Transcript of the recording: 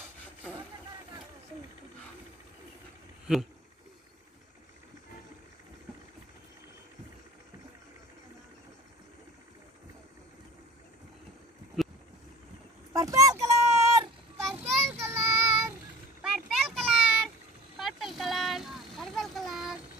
Purple color. Purple color. Purple color. Purple color. Purple color.